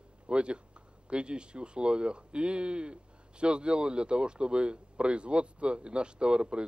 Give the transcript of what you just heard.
в этих критических условиях и все сделали для того, чтобы производство и наши товаропроизводство.